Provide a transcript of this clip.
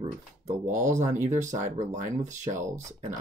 Roof. The walls on either side were lined with shelves, and